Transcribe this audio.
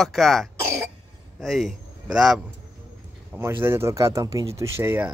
Aí, brabo. Vamos ajudar ele a trocar a tampinha de tuche aí, ó.